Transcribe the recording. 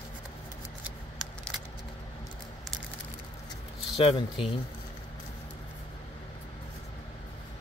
17.